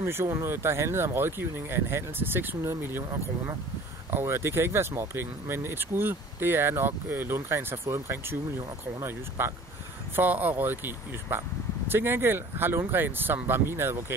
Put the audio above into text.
Kommission, der handlede om rådgivning af en handel til 600 millioner kroner. Og det kan ikke være småpenge, men et skud, det er nok, Lundgrens har fået omkring 20 millioner kroner i Jyske Bank for at rådgive Jyske Bank. Til gengæld har Lundgren, som var min advokat,